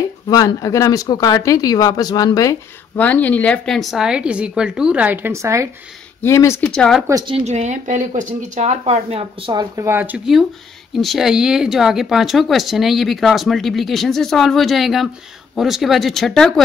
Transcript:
1। अगर हम इसको काटें तो ये वापस 1 बाई 1, यानी left hand side is equal to right hand side। ये मैं इसके चार क्वेश्चन जो हैं, पहले क्वेश्चन के चार पार्ट में आपको सॉल्व करवा चुकी हूँ। इंशाअल्लाह ये जो आगे पांचवा क्वेश्चन है, ये भी क्रॉस मल्टीप्लिकेशन से सॉल्व हो जाएगा और उसके बाद जो छठा।